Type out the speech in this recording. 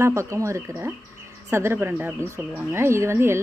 பக்கமும் இருக்கிற சதுர பிரண்டை அப்படின்னு சொல்லுவாங்க. இது வந்து.